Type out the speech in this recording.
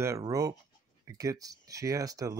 That rope, she has to.